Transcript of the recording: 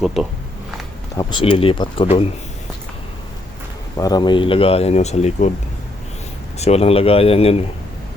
Ko to. Tapos ililipat ko doon para may lagayan yun sa likod. Kasi walang lagayan yun eh.